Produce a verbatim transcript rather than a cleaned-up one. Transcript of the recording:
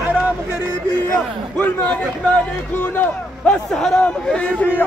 الصحراء مغربية والملك ملكنا، الصحراء مغربية.